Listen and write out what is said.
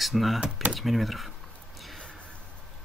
На 5 мм.